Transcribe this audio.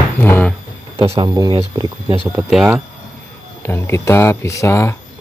Nah, kita sambung ya berikutnya sobat ya, dan kita bisa.